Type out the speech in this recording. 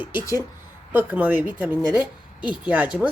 için bakıma ve vitaminlere ihtiyacımız.